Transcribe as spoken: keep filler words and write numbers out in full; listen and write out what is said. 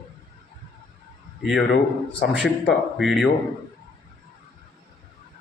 ഈ ഒരു സംക്ഷിപ്ത വീഡിയോ.